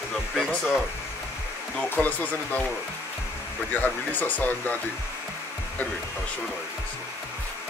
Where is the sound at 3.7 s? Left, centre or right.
Left.